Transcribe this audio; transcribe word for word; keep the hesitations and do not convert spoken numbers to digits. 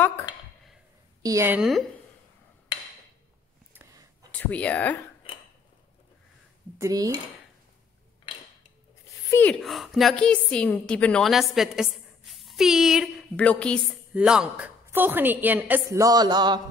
een, twee, drie, vier. Nou kan jy sien die banana split is vier blokkies lank. Volgende een is Lala.